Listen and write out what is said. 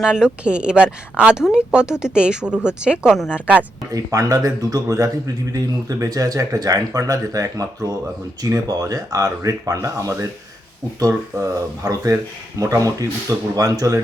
লক্ষ্যে এবার আধুনিক পদ্ধতিতে শুরু হচ্ছে গণনার কাজ। এই পান্ডাদের দুটো প্রজাতি পৃথিবীতে এই মুহূর্তে বেঁচে আছে, একটা জায়ান্ট পান্ডা যেটা একমাত্র এখন চীনে পাওয়া যায়, আর রেড পান্ডা আমাদের উত্তর ভারতের মোটামুটি উত্তর পূর্বাঞ্চলের।